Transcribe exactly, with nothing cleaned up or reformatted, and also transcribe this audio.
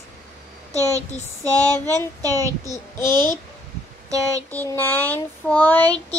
thirty-seven, thirty-eight, thirty-nine, forty.